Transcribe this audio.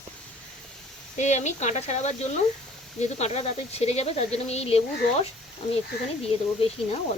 এই আমি কাঁটা ছাড়াবার জন্য, যেহেতু কাঁটাটা তাড়াতাড়ি ছেড়ে যাবে, তার জন্য আমি এই লেবুর রস আমি একটুখানি দিয়ে দেবো, বেশি না।